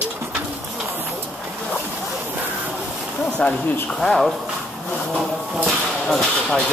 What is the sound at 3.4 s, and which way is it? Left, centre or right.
Speech, centre.